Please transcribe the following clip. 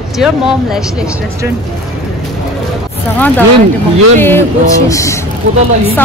Dear Mom ལས་ཤ་ལས་རེ་སི་ཊོ་རེན་ཊི། ཟ་ཁང་དང་འདི་མང་པོ་སྒོ་ཕྱེ། གསར་